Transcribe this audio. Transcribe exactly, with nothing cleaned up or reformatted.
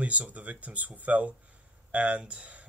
Of the victims who fell, and.